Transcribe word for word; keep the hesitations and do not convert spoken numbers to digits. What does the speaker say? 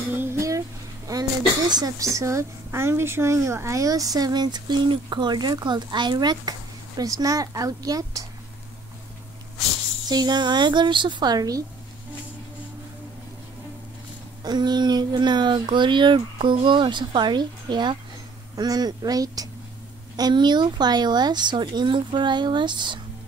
Here, and in this episode I'm going to be showing you i O S seven screen recorder called iRec, but it's not out yet. So you're gonna wanna go to Safari, and then you're gonna go to your Google or Safari, yeah, and then write E M U for iOS or E M U for iOS.